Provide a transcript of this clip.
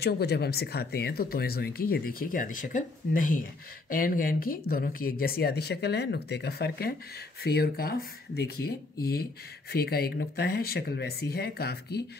बच्चों को जब हम सिखाते हैं तो तोए ज़ोए की ये देखिए कि आधी शक्ल नहीं है। ऐन गैन की दोनों की एक जैसी आधी शक्ल है, नुक्ते का फ़र्क है। फ़े और काफ देखिए, ये फ़े का एक नुक्ता है, शक्ल वैसी है, काफ की।